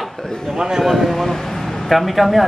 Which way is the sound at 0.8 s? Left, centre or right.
Centre.